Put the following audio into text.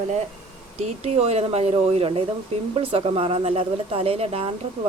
അതുപോലെ tea tree oil എന്ന് പറഞ്ഞൊരു ഓയിലുണ്ട്. ഇതും പിമ്പിൾസൊക്കെ മാറാൻ നല്ല, അതുപോലെ തലയിലെ ഡാൻഡ്രഫ്.